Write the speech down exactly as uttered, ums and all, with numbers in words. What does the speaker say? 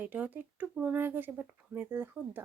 এটা হয়তো একটু পুরোনো হয়ে গেছে, বাট ফোনেতে দেখো।